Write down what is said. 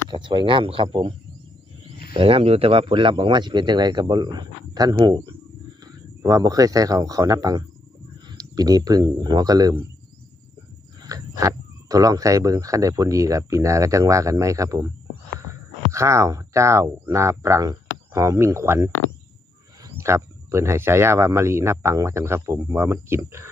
ก็สวยงามครับผม สวยงามอยู่แต่ว่าผลลัพธ์ออกมาสิเป็นจั่งใดก็บ่ทันฮู้ เพราะว่าบ่เคยใส่ข้าวนาปรัง ปีนี้เพิ่งหัวก็เริ่มหัดทดลองใส่เบิ่ง คันได้ผลดีก็ปีหน้าก็จั่งว่ากันใหม่ครับผม ข้าวเจ้านาปรังหอมมิ่งขวัญครับ เพิ่นให้ฉายาว่ามะลินาปรังว่าซั่นครับผม ว่ามันกิน